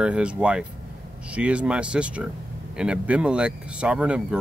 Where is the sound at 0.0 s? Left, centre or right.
Centre.